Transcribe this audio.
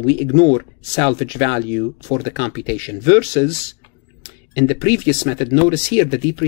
We ignore salvage value for the computation versus in the previous method, notice here the